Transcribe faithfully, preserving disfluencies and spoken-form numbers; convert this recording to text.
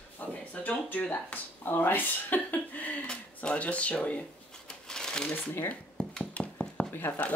Okay, so don't do that, all right? So I'll just show you. Listen here. We have that.